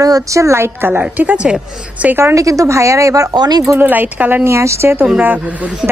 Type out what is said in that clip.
হচ্ছে light colour, ঠিক আছে? সেই কারণে কিন্তু ভাইয়ারা এবার অনেকগুলো লাইট কালার নিয়ে আসছে। তোমরা।